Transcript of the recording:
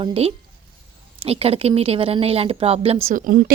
ఇక్కడికి మీరు ఎవరన్నా ఇలాంటి ప్రాబ్లమ్స్ ఉంటే.